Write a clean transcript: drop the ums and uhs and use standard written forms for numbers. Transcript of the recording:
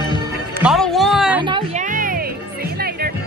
Model 1! I know, yay! See you later.